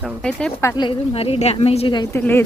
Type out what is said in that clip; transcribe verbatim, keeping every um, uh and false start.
అయితే పర్లేదు, మరీ డ్యామేజ్గా అయితే లేదు.